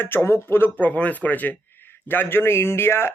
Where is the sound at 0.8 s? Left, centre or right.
Left.